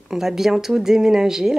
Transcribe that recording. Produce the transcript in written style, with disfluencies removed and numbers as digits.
On va bientôt déménager.